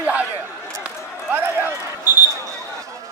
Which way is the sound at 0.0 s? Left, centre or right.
Centre.